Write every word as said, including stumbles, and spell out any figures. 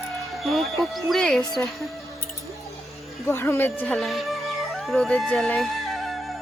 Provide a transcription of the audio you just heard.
মুখ ফুক পুড়ে গেছে গরমের জ্বালায়, রোদের জ্বালায়।